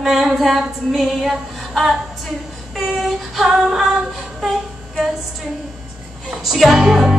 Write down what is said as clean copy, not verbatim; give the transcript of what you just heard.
Man, what's happened to me? I ought to be home on Baker Street. She got